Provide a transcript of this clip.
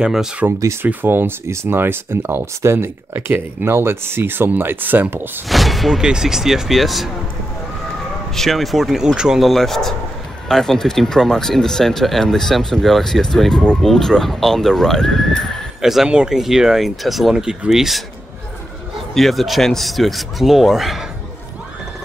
Cameras from these three phones is nice and outstanding. Okay, now let's see some night samples. 4K 60 FPS, Xiaomi 14 Ultra on the left, iPhone 15 Pro Max in the center, and the Samsung Galaxy S24 Ultra on the right. As I'm working here in Thessaloniki, Greece, you have the chance to explore.